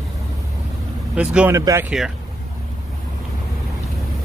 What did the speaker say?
Let's go in the back here.